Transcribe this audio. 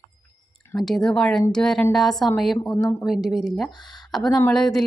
മറ്റേത് വഴണ്ടി വരേണ്ട ആ സമയം ഒന്നും വേണ്ടി വരില്ല. അപ്പോൾ നമ്മൾ ഇതിൽ.